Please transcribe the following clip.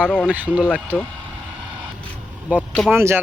আরও অনেক সুন্দর লাগতো। বর্তমান যারা।